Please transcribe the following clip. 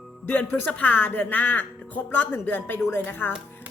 เดือนพฤษภาเดือนหน้า ครบรอบ1เดือนไปดูเลยนะคะ